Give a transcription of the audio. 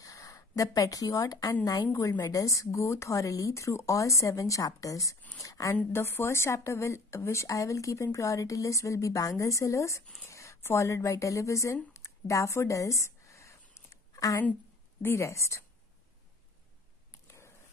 The Patriot and 9 Gold Medals. Go thoroughly through all 7 chapters. And the first chapter which I will keep in priority list will be Bangle Sellers, followed by Television, Daffodils and the rest.